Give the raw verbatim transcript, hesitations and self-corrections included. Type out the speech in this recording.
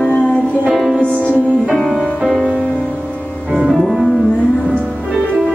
I can see the moment.